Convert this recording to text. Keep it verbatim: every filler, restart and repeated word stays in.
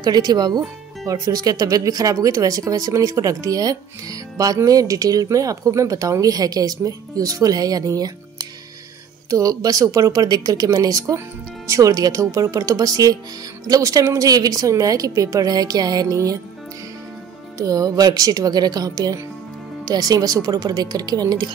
कर रही थी बाबू, और फिर उसके बाद तबीयत भी ख़राब हो गई, तो वैसे का वैसे मैंने इसको रख दिया है। बाद में डिटेल में आपको मैं बताऊंगी है क्या इसमें, यूज़फुल है या नहीं है। तो बस ऊपर ऊपर देख करके मैंने इसको छोड़ दिया था ऊपर ऊपर। तो बस ये मतलब उस टाइम में मुझे ये भी नहीं समझ में आया कि पेपर है क्या है नहीं है, तो वर्कशीट वगैरह कहाँ पे है। तो ऐसे ही बस ऊपर ऊपर देख करके मैंने दिखा।